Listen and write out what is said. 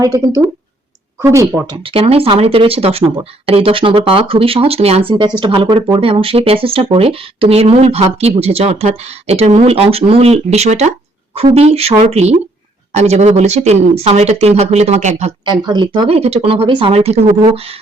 সামারিটা কিন্তু খুবই ইম্পর্টেন্ট, কেননা এই সামারিতে রয়েছে 10 নম্বর, আর এই 10 নম্বর পাওয়া খুবই সহজ। তুমি আনসিন প্যাসেজটা ভালো করে পড়বে এবং সেই প্যাসেজটা পড়ে তুমি এর মূল ভাব কি বুঝেছো, অর্থাৎ এটার মূল অংশ, মূল বিষয়টা খুবই শর্টলি, আমি যেভাবে বলেছি সামারিটা 3 ভাগ হলে তোমাকে এক ভাগ লিখতে হবে। এক্ষেত্রে কোনোভাবেই সামারি থেকে হুবহু